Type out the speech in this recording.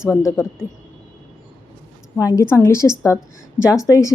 बंद करते. वांगी चांगली शिजतात, जास्तही.